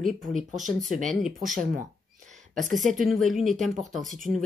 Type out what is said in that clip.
Pour les prochaines semaines, les prochains mois. Parce que cette nouvelle lune est importante. C'est une nouvelle